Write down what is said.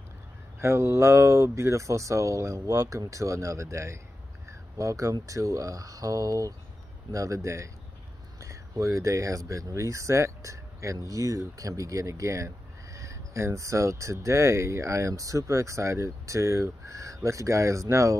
Hello, beautiful soul, and welcome to another day. Welcome to a whole another day where your day has been reset and you can begin again. And so today I am super excited to let you guys know.